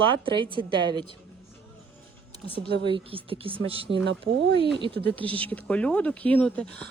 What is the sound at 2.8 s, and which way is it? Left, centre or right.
Speech, centre.